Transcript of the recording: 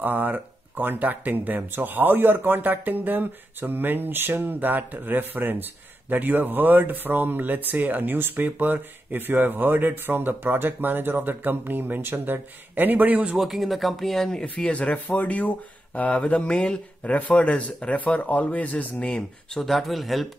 are contacting them. So how you are contacting them? So mention that reference that you have heard from, let's say, a newspaper. If you have heard it from the project manager of that company, mention that. Anybody who's working in the company, and if he has referred you with a mail, refer always his name. So that will help.